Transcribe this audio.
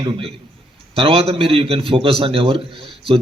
ఉంటుంది. తర్వాత మీరు you can focus on your work. So.